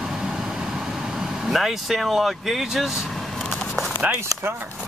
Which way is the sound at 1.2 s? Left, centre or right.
Centre.